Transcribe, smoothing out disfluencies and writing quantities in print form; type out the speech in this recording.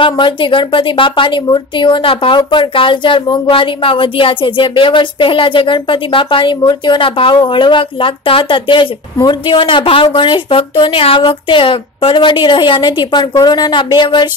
મળતી ગણપતિ બાપાની મૂર્તિઓના ભાવ પણ કાળઝાળ મોંઘવારીમાં વધ્યા છે. જે 2 વર્ષ પહેલા જે ગણપતિ બાપાની મૂર્તિઓના ભાવો હળવા લાગતા હતા તે જ મૂર્તિઓના ભાવ ગણેશ ભક્તોને આ વખતે પરવડી રહ્યા નથી. પણ કોરોનાના 2 વર્ષ.